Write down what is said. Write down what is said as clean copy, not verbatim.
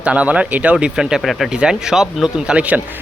তানাবানার এটাও ডিফারেন্ট টাইপের একটা ডিজাইন, সব নতুন কালেকশন।